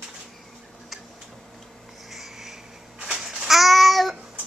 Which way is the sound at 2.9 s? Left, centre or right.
Centre.